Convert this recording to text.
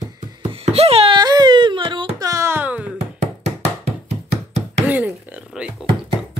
Ay, Maruca. Miren qué rico.